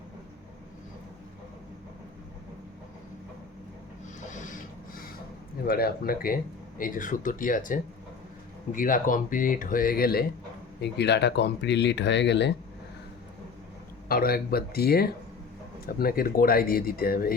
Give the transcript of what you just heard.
এবারে আপনাকে এই যে সুতোটি আছে, গিরা কমপ্লিট হয়ে গেলে, এই গিরাটা কমপ্লিট হয়ে গেলে আরও একবার দিয়ে আপনাকে গোড়ায় দিয়ে দিতে হবে।